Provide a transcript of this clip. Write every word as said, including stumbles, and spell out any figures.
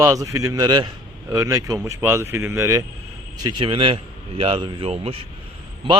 Bazı filmlere örnek olmuş, bazı filmleri çekimine yardımcı olmuş.